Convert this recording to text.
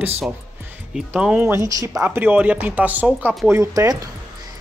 Pessoal. Então a gente a priori ia pintar só o capô e o teto.